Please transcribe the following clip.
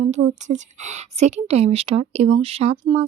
হচ্ছে যে second trimester এবং 7 মাস।